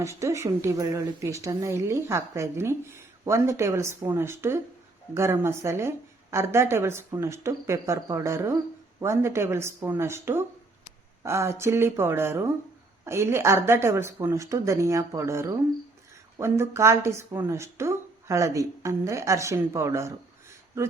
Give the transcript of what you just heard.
ಅಷ್ಟು ಶುಂಠಿ ಬೆಳ್ಳುಳ್ಳಿ ಪೇಸ್ಟನ್ನು ಇಲ್ಲಿ ಹಾಕ್ತಾಯಿದ್ದೀನಿ. 1 ಟೇಬಲ್ ಸ್ಪೂನಷ್ಟು ಗರಂ ಮಸಾಲೆ, ಅರ್ಧ ಟೇಬಲ್ ಸ್ಪೂನಷ್ಟು pepper powder, 1 table ಸ್ಪೂನಷ್ಟು ಚಿಲ್ಲಿ ಪೌಡರು, ಇಲ್ಲಿ ಅರ್ಧ ಟೇಬಲ್ ಸ್ಪೂನಷ್ಟು ಧನಿಯಾ ಪೌಡರು, ಒಂದು ಕಾಲು ಟೀ ಸ್ಪೂನಷ್ಟು ಹಳದಿ ಅಂದರೆ ಅರಿಶಿನ ಪೌಡರು.